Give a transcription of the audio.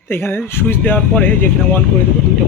তো এখানে সুইচ দেওয়ার পরে যেখানে অন করে দেবো, দুইটা।